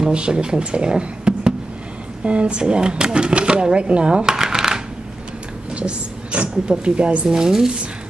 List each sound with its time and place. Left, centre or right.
0.0 s speech: right
4.3 s shuffling cards: centre
5.7 s speech: right
7.2 s speech: centre